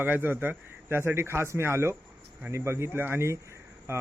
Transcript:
बघायचं होतं, त्यासाठी खास मी आलो आणि बघितलं आणि.